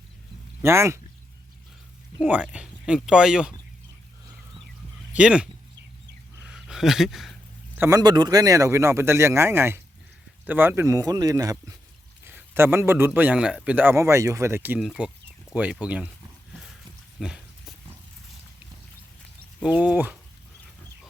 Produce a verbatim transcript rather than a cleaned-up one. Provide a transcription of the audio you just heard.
ยัง ห่วยยังจอยอยู่ กิน ถ้ามันบ่ดุดก็แน่ดอกพี่น้องเป็นตะเลี้ยงง่ายไง แต่ว่ามันเป็นหมูคนอื่นนะครับ ถ้ามันบ่ดุดบ่หยังน่ะเป็นแต่เอามาไว้อยู่ไว้แต่กินพวกกล้วยพวกหยัง นี่ โอ้